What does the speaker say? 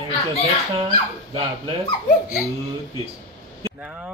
And until next time, God bless and good fishing. Now.